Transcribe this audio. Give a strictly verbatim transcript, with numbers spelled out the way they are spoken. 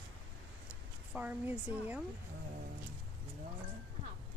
Farm Museum. Um, no.